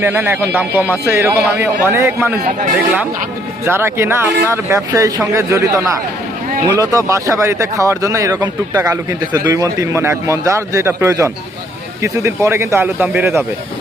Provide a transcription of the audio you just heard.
নেন, এখন দাম কম আছে। এরকম আমি অনেক মানুষ দেখলাম যারা কিনা আপনার ব্যবসায়ীর সঙ্গে জড়িত না, মূলত বাসা বাড়িতে খাওয়ার জন্য এরকম টুকটাক আলু কিনতেছে, 2 মণ 3 মণ 1 মণ, যার যেটা প্রয়োজন। কিছুদিন পরে কিন্তু আলুর দাম বেড়ে যাবে।